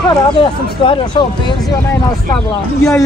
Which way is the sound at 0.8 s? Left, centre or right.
Centre.